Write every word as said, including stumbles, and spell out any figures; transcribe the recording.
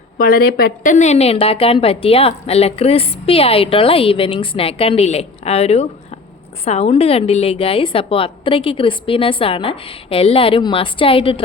വളരെ പെട്ടെന്ന് തന്നെ ഉണ്ടാക്കാൻ പറ്റിയ നല്ല ക്രിസ്പി ആയിട്ടുള്ള ഈവനിങ് സ്നാക്ക്. കണ്ടില്ലേ, ആ ഒരു സൗണ്ട് കണ്ടില്ലേ ഗൈസ്? അപ്പോൾ അത്രയ്ക്ക് ക്രിസ്പിനെസ് ആണ്. എല്ലാവരും മസ്റ്റായിട്ട്.